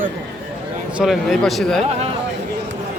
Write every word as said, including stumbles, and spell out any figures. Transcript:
চলেন এই পাশে যাই।